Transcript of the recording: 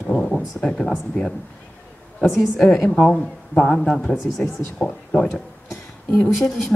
Uns gelassen werden. Das hieß, im Raum waren dann plötzlich 60 Leute. I usiedliśmy.